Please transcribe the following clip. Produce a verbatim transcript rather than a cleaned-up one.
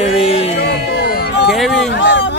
Kevin. Kevin.